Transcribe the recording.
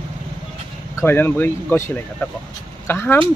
Khlainani bagwi gosilaikha tako. Kaham.